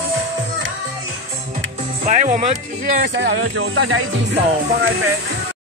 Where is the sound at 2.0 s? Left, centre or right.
Right.